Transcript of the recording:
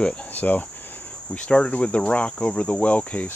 It. So we started with the rock over the well case.